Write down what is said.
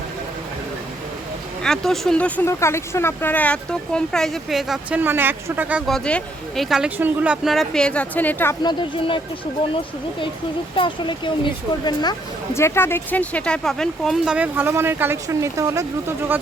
এত সুন্দর সুন্দর কালেকশন আপনারা এত কম প্রাইসে পেয়ে যাচ্ছেন, মানে 100 টাকা গজে এই কালেকশনগুলো আপনারা পেয়ে যাচ্ছেন। এটা আপনাদের জন্য একটা সুবর্ণ সুযোগ। এই সুযোগটা আসলে কেউ মিস করবেন না। যেটা দেখছেন সেটাই পাবেন। কম দামে ভালো মানের কালেকশন নিতে হলে দ্রুত যোগাযোগ।